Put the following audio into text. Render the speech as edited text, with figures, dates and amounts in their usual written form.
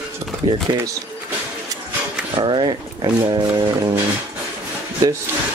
Clear case. Alright, and then this.